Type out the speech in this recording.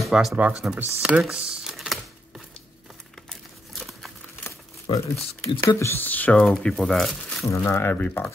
Blaster box number 6. But it's good to show people that, you know, not every box